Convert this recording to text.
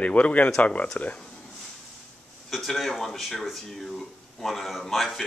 What are we going to talk about today? So today I wanted to share with you one of my favorite.